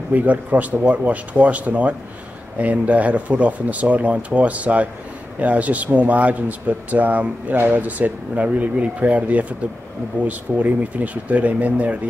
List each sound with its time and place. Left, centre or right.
0.1 s speech: right